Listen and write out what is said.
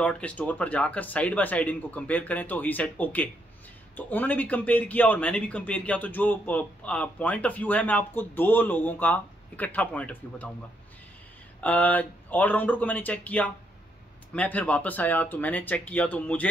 के स्टोर पर जाकर side by side इनको कंपेयर करें, तो he said okay. तो उन्होंने भी कंपेयर किया और मैंने भी कंपेयर किया। तो जो point of view है, मैं आपको दो लोगों का इकट्ठा point of view बताऊंगा। ऑलराउंडर को मैंने चेक किया, मैं फिर वापस आया तो मैंने चेक किया, तो मुझे।